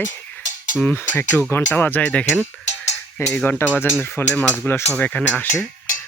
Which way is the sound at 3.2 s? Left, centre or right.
Left.